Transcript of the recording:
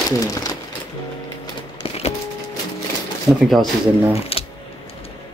Nothing else is in there.